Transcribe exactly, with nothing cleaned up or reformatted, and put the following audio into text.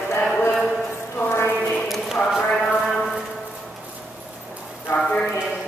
Set with Tori, making chalk right on. Doctor Hanson.